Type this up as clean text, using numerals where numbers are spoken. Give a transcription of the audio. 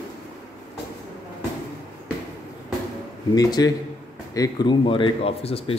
नीचे एक रूम और एक ऑफिस स्पेस।